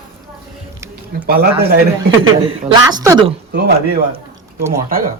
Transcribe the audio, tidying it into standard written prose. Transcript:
पला तर डायरेक्ट. लाजतो तो. तो भारी आहे बा. तो मोठा का?